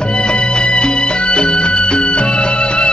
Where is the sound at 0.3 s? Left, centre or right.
Left.